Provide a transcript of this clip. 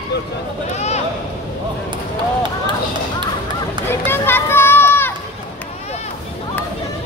1등 간다!